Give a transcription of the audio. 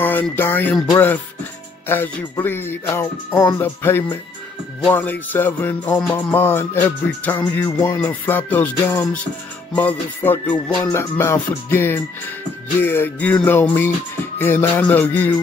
Undying breath as you bleed out on the pavement. 187 on my mind every time you wanna flap those gums. Motherfucker, run that mouth again. Yeah, you know me and I know you.